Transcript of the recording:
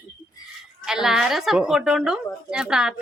എല്ലാരും സപ്പോർട്ട് കൊണ്ടും പ്രാർത്ഥന.